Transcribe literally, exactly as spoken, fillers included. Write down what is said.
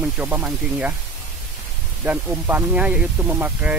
Mencoba mancing ya. Dan umpannya yaitu memakai.